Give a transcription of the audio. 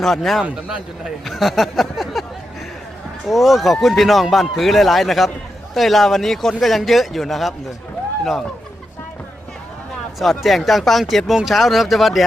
หอดย่ำ ตำนานจนได้ โอ้ขอบคุณพี่น้องบ้านผือหลาย ๆ นะครับ เต้ยลาวันนี้คนก็ยังเยอะอยู่นะครับพี่น้อง สอดแจ้งจางปัง7 โมงเช้านะครับจะว่าแดด